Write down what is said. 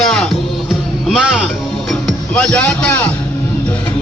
అమ్మా అమ్మా జాగ్రత్త.